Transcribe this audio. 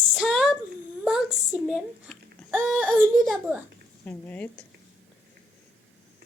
Saint-Maximin. Önü de bu. Evet.